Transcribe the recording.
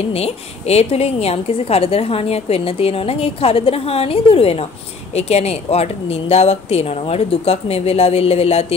වෙන්නේ ඒ තුලින් යම්කිසි කරදර හානියක් වෙන්න තියෙනවා නම් ඒ කරදර හානිය දුරු වෙනවා. ඒ කියන්නේ ඔයාට නින්දාවක් තියෙනවා නම්, ඔයාට දුකක් මේ වෙලාවෙ එල්ල වෙලා.